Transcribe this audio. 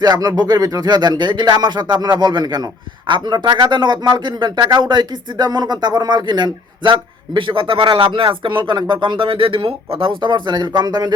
আপনার বুকের ভিতরে থুয়ে দেন। এগুলো আমার সাথে আপনারা বলবেন কেন? আপনারা টাকা দেন, নগদ মাল কিনবেন, টাকা উঠাই কিস্তি দেন মনে করেন, তারপর মাল কিনেন। যাক, বেশি কথা বাড়া লাভ নেই। আজকে মনে করেন একবার কম দামে দিয়ে দিব, কথা বুঝতে পারছেন? এগুলো কম দামে।